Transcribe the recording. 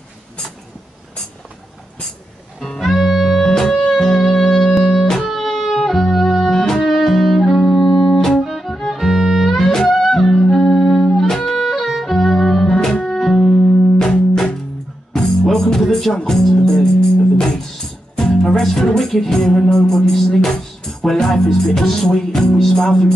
Welcome to the jungle, to the belly of the beast. A rest for the wicked here and nobody sleeps. Where life is bittersweet and we smile through.